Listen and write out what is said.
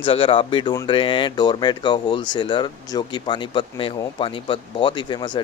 अगर आप भी ढूंढ रहे हैं डोरमेट का होलसेलर जो कि पानीपत में हो, पानीपत बहुत ही फेमस है।